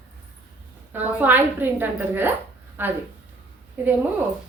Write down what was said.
Foil print అంటారు కదా అది. ఇదేమో.